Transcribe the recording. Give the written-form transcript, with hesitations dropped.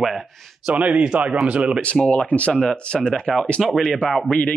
So I know these diagrams are a little bit small. I can send the deck out. It's not really about reading.